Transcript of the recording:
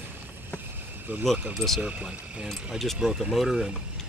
The look of this airplane. And I just broke a motor and